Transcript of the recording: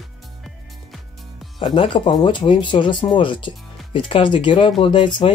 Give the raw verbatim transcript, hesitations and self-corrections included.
Однако помочь вы им все же сможете, ведь каждый герой обладает своими.